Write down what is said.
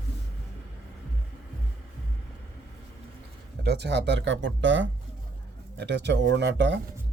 এটা হচ্ছে হাতার কাপড়টা, এটা হচ্ছে ওড়নাটা।